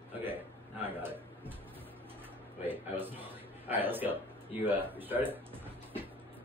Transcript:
Okay, now I got it. Wait, I wasn't holding. Alright, let's go. You restart it?